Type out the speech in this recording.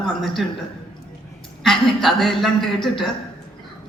വന്നിട്ടുണ്ട്. ആൻഡ് കഥയെല്ലാം കേട്ടിട്ട്.